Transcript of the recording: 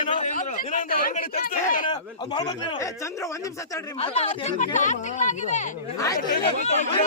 ಇನ್ನೊಂದು ಅಂಗಡಿ ತೆಗ್ಸ್ತಾ ಇರ್ತಾನೆ. ಅದ್ ಮಾಡ್ಬೇಕು ನೀನು. ಚಂದ್ರ, ಒಂದ್ ನಿಮಿಷ ತಡ್ರಿ. ಅಲ್ಲ, ಅರ್ಜಿ ಕೊಟ್ಟು 6 ತಿಂಗಳಾಗಿದೆ.